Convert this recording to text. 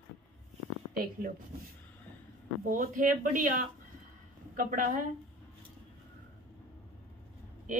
देख लो, बहुत ही बढ़िया कपड़ा है।